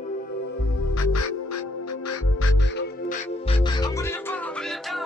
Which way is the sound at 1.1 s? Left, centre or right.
Left.